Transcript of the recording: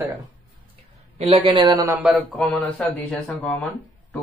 కదా. ఇళ్ళకైనా ఏదైనా number common వస్తే అది తీసేస్తాం కామన్.